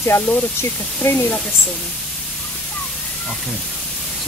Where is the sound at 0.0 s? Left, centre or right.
Left.